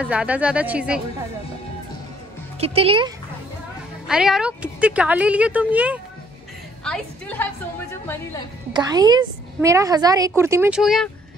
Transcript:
ज़्यादा ज़्यादा चीज़ें कितने लिए? अरे यारो कितने क्या ले लिए तुम ये? I still have so much of money left. Guys मेरा 1000 एक कुर्ती में छो गया।